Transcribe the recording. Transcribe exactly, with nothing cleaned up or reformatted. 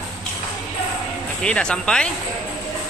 Okey, dah sampai.